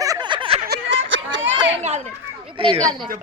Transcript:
ఏం కాదులే, ఇప్పుడు ఏం కాదులే.